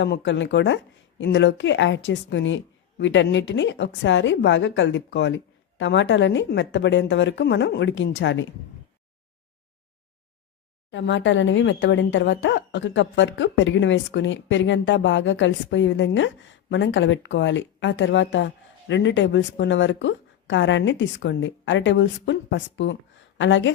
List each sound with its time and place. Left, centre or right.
0.0 s speech: left
10.9 s speech: left